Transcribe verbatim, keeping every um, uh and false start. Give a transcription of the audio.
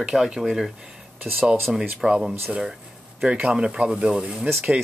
Calculator to solve some of these problems that are very common to probability. In this case,